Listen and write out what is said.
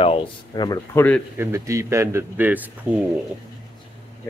And I'm going to put it in the deep end of this pool.